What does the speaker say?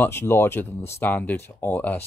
Much larger than the standard